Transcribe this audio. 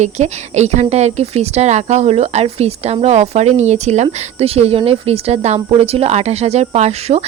রেখে এইখানটায় আর কি ফ্রিজটা রাখা হলো। আর ফ্রিজটা আমরা অফারে নিয়েছিলাম, তো সেই জন্য ফ্রিজটার দাম পড়েছিল 28,500।